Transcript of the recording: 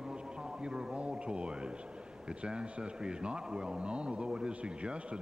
Most popular of all toys. Its ancestry is not well known, although it is suggested.